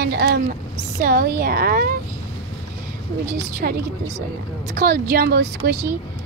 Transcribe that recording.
And so yeah, we just try to get this one. It's called Jumbo Squishy.